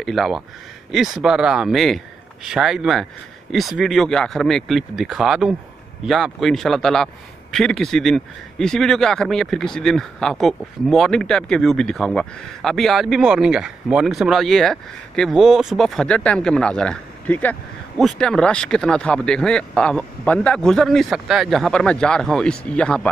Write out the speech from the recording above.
अलावा इस बारा में शायद मैं इस वीडियो के आखिर में एक क्लिप दिखा दूं, या आपको इंशाअल्लाह ताला फिर किसी दिन इसी वीडियो के आखिर में या फिर किसी दिन आपको मॉर्निंग टाइप के व्यू भी दिखाऊंगा। अभी आज भी मॉर्निंग है, मॉर्निंग से मुराद ये है कि वो सुबह फजर टाइम के मनाजर हैं, ठीक है। उस टाइम रश कितना था आप देख रहे हैं, बंदा गुजर नहीं सकता है जहाँ पर मैं जा रहा हूँ इस यहाँ पर।